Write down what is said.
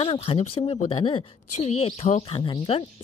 관엽식물보다는 추위에 더 강한 건